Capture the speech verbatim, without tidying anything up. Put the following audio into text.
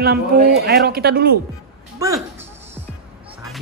Lampu aero kita dulu. Beuh.